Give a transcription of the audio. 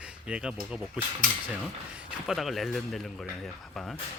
얘가 뭐가 먹고 싶으면 보세요. 혓바닥을 낼름낼름거려요. 봐봐.